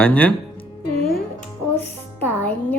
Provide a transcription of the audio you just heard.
Останнє. Останнє.